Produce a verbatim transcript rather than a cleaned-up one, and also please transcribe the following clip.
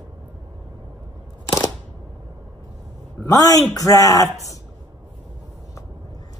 Minecraft!